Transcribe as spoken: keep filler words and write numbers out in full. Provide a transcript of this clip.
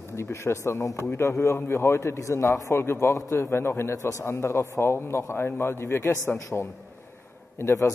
Liebe Schwestern und Brüder, hören wir heute diese Nachfolgeworte, wenn auch in etwas anderer Form noch einmal, die wir gestern schon in der